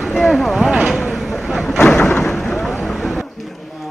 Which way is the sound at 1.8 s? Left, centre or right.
Centre.